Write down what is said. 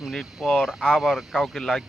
Minute পর আবার কাউকে লাইক।